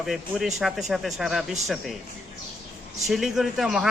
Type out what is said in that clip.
পুরীর সাথে সাথে সারা বিশ্বতে। শিলিগুড়িতে।